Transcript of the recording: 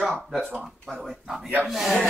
That's Ron, by the way, not me. Yep.